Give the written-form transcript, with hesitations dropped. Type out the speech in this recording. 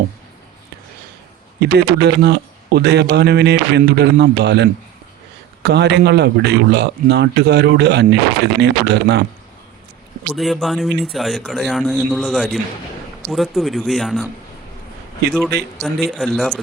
ഇതേ തുടർന്ന് ഉദയഭാനുവിനെ പിന്തുടർന്ന ബാലൻ കാര്യങ്ങൾ അവിടെയുള്ള നാട്ടുകാരോട് അന്വേഷിച്ചതിനെ തുടർന്ന് ഉദയഭാനുവിന് ചായക്കടയാണ് എന്നുള്ള കാര്യം പുറത്തു വരികയാണ്. ഇതോടെ തന്റെ എല്ലാ